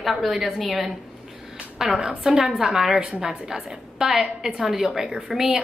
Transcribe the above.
That really doesn't even, I don't know. Sometimes that matters, sometimes it doesn't. But it's not a deal breaker for me.